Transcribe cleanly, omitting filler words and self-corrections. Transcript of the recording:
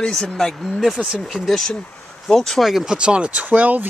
It's in magnificent condition. Volkswagen puts on a 12